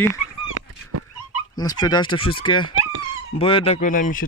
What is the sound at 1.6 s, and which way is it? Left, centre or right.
Speech, centre.